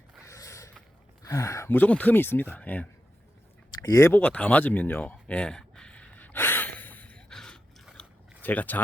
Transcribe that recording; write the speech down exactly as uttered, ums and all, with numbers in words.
하, 무조건 틈이 있습니다. 예. 예보가 다 맞으면요. 예. 제가 장